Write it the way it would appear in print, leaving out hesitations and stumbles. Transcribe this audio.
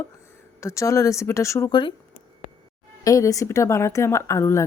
তো চলো রেসিপিটা শুরু করি। এই রেসিপিটা বানাতে আমার আলু লাগে।